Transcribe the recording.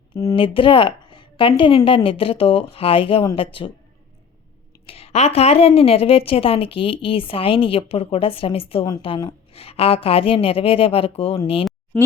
నిద్ర, కంటి నిండా నిద్రతో హాయిగా ఉండొచ్చు. ఆ కార్యాన్ని నెరవేర్చేదానికి ఈ సాయిని ఎప్పుడు కూడా శ్రమిస్తూ ఉంటాను. ఆ కార్యం నెరవేరే వరకు నేను.